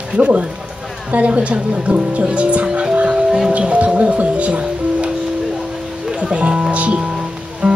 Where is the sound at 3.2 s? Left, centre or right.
Centre.